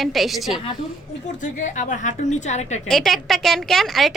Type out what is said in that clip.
এসছে। হাঁটুর উপর থেকে আবার হাঁটুর নিচে আরেকটা ক্যান. এটা একটা can can আর এটা।